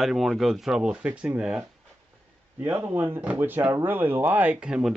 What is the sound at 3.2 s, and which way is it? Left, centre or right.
Speech, right.